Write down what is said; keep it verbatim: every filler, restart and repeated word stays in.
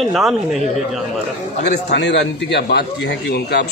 नाम ही नहीं भेजा हमारा। अगर स्थानीय राजनीति की आप बात की है कि उनका।